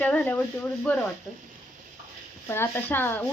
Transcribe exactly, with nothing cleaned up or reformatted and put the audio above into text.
झाल्यावरती बरं वाटतं. पण आता शा.